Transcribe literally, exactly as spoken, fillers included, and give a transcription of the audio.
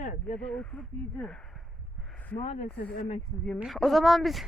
Ya da oturup yiyeceksin. Maalesef emeksiz yemek. O zaman biz.